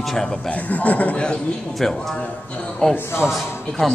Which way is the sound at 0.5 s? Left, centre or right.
Left.